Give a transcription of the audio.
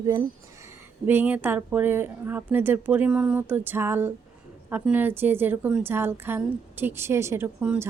ভেঙে তারপরে আপনাদের পরিমাণ মতো ঝাল, আপনারা যে যেরকম ঝাল খান ঠিক সে সেরকম।